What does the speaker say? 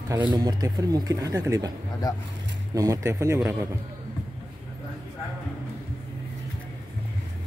Kalau nomor telepon mungkin ada kali, Bang? Ada. Nomor teleponnya berapa, Bang?